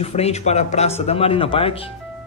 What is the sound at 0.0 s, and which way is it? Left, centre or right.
Speech, centre.